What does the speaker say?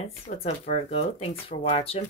What's up, Virgo? Thanks for watching.